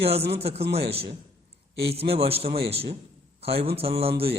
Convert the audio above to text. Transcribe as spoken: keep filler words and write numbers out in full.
Cihazının takılma yaşı, eğitime başlama yaşı, kaybın tanılandığı yaş.